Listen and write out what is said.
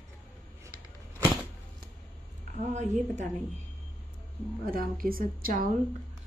हाँ, ये पता नहीं, बादाम के साथ चावल।